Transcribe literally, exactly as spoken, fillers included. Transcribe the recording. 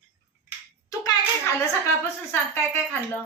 तू काय काय खाल्लं सकाळपासून सांग, काय काय खाल्लं?